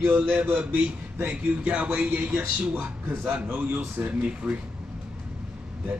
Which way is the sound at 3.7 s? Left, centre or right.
Right.